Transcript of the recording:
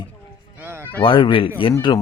வாழ்வில் என்றும்.